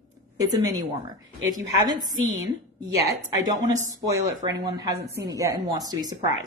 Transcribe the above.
It's a mini warmer. If you haven't seen yet, I don't want to spoil it for anyone that hasn't seen it yet and wants to be surprised.